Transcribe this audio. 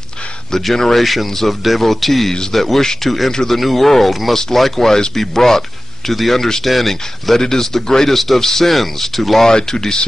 The generations of devotees that wish to enter the new world must likewise be brought to the understanding that it is the greatest of sins to lie, to deceive.